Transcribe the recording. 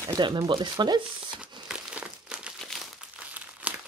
I don't remember what this one is.